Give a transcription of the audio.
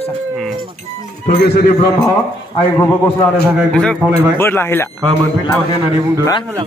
थगेश्वरि ब्रह्म आयंखौबो गस्ला होनो थाखाय गुरै खावलायबाय। बोर लाहैला। मोनफैथ'वाखै होननानै बुंदों।